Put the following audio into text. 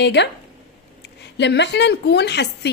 حاجة لما إحنا نكون حاسين.